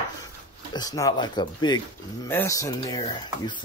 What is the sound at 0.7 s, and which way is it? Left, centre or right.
Speech, centre.